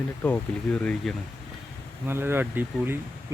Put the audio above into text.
ഇതിന്റെ ടോപ്പിൽ കയറിയിരിക്കുകയാണ്. നല്ലൊരു അടിപൊളി.